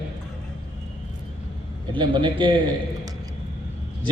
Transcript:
એટલે મને કે.